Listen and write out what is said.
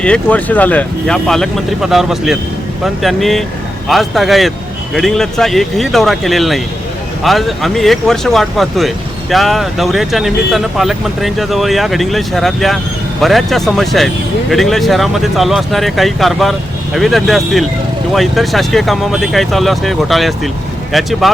एक वर्ष झालं या पालकमंत्री पदावर बसलेत, पण त्यांनी आज तागायत गडहिंग्लजचा एकही दौरा केलेला नाही. आज आम्ही एक वर्ष वाट पाहतोय. त्या दौऱ्याच्या निमित्तानं पालकमंत्र्यांच्या जवळ या गडहिंग्लज शहरातल्या बऱ्याचशा समस्या आहेत. गडहिंग्लज शहरामध्ये चालू असणारे काही कारभार, अवैध धंदे असतील किंवा इतर शासकीय कामामध्ये काही चालू असलेले घोटाळे असतील, याची बाब.